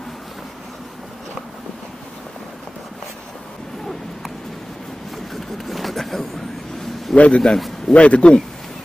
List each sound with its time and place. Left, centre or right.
5.3 s vehicle: centre
7.2 s speech: left
7.4 s a man's voice: centre
7.9 s speech: left